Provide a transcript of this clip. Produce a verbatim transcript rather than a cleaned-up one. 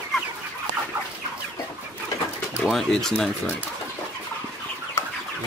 One eight nine five.